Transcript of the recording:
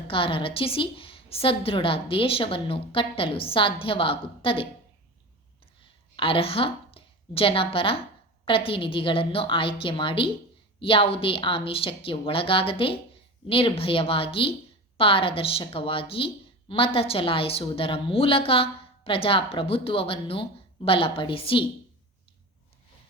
ಸರ್ಕಾರ ರಚಿಸಿ ಸದೃಢ ದೇಶವನ್ನು ಕಟ್ಟಲು ಸಾಧ್ಯವಾಗುತ್ತದೆ. ಅರ್ಹ ಜನಪರ ಪ್ರತಿನಿಧಿಗಳನ್ನು ಆಯ್ಕೆ ಮಾಡಿ, ಯಾವುದೇ ಆಮಿಷಕ್ಕೆ ಒಳಗಾಗದೆ ನಿರ್ಭಯವಾಗಿ, ಪಾರದರ್ಶಕವಾಗಿ ಮತ ಚಲಾಯಿಸುವುದರ ಮೂಲಕ ಪ್ರಜಾಪ್ರಭುತ್ವವನ್ನು ಬಲಪಡಿಸಿ.